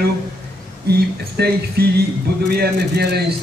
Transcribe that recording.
I w tej chwili budujemy wiele